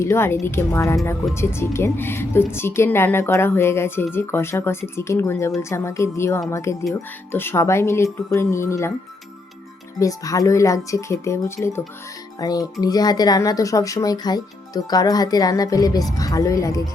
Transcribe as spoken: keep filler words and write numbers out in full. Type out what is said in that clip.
আর এদিকে মা রান্না করছে চিকেন। তো চিকেন রান্না করা হয়ে গেছে, এই যে কষা কষা চিকেন। গুঞ্জা বলছে আমাকে দিও, আমাকে দিও। তো সবাই মিলে একটু করে নিয়ে নিলাম। বেশ ভালোই লাগছে খেতে, বুঝলে তো। মানে নিজে হাতে রান্না তো সব সময় খাই, তো কারো হাতে রান্না পেলে বেশ ভালোই লাগে।